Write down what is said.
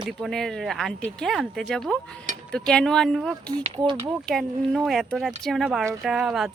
দীপনের আন্টিকে আনতে যাব। তো কেন আনবো, কি করব, কেন এত রাত্রে আমরা 12টা।